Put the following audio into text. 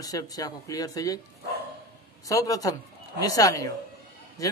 Concept છે આખો clear થઈ જાય. સૌપ્રથમ નિશાનીઓ. જેમ